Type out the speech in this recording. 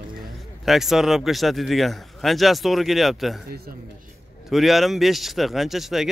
Taksarrabga ishlatadigan. Qanchasi to'g'ri kelyapti? 85. 4,5 5 chiqdi. Qancha chiqdi aka?